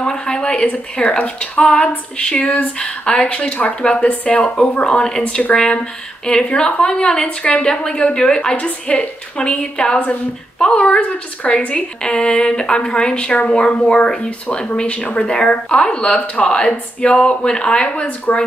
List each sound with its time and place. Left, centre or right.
0.0 s a sound: centre
0.9 s a woman's voice: left
7.2 s a woman's voice: left